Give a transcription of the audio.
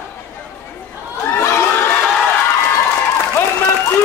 Hormati.